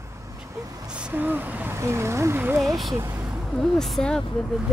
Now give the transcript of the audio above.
So, in one.